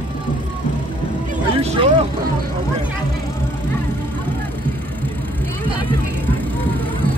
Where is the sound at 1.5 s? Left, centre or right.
Centre.